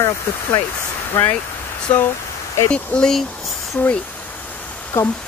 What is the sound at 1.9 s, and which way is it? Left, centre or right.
Speech, left.